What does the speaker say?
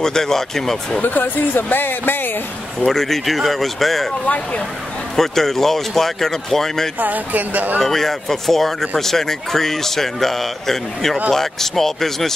What did they lock him up for? Because he's a bad man. What did he do that was bad? I don't like him. Put the lowest black unemployment. We have a 400% increase, and you know, black small business.